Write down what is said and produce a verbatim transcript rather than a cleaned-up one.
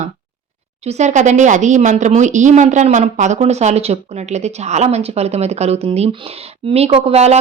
చూశారు కదండి, అది ఈ మంత్రము. ఈ మంత్రాన్ని మనం పదకొండు సార్లు చెప్పుకున్నట్లయితే చాలా మంచి ఫలితం అయితే కలుగుతుంది. మీకు ఒకవేళ.